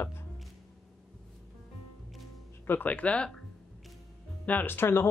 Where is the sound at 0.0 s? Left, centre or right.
Left.